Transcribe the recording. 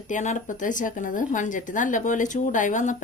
ചട്ടിയാണ് അടുപ്പത്ത് വെച്ചേക്കണത്. മൺചട്ടി നല്ലപോലെ ചൂടായി വന്നപ്പോൾ.